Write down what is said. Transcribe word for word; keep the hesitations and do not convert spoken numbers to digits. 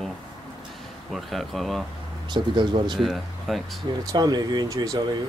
Work out quite well. So hope it goes well this week. Yeah, thanks. Yeah, the timing of your injuries, Ollie,